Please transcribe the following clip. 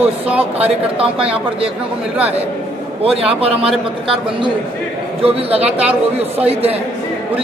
उत्साह कार्यकर्ताओं का यहाँ पर देखने को मिल रहा है और यहाँ पर हमारे पत्रकार बंधु जो भी लगातार वो भी उत्साहित हैं। पूरी।